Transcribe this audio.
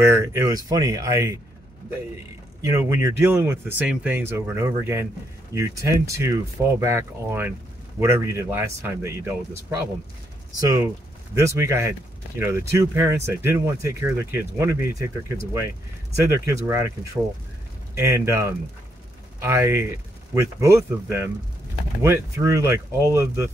Where it was funny, you know, when you're dealing with the same things over and over again, you tend to fall back on whatever you did last time that you dealt with this problem. So this week I had, you know, the two parents that didn't want to take care of their kids, wanted me to take their kids away, said their kids were out of control. And I, with both of them, went through like all of the